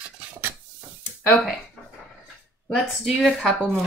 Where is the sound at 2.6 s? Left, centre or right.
Centre.